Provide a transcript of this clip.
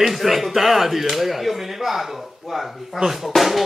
Intrattabile, ragazzi. Io me ne vado, guardi, faccio un po' come.